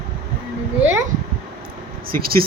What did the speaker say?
ఏంటిది? 60.